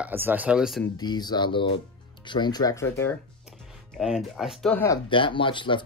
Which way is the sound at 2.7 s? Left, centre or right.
Left.